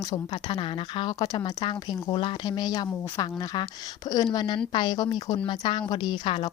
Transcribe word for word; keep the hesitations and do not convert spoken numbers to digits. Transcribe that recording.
สมปรารถนานะคะก็จะมาจ้างเพลงโคราชให้แม่ย่าโมฟังนะคะเผอิญวันนั้นไปก็มีคนมาจ้างพอดีค่ะเรา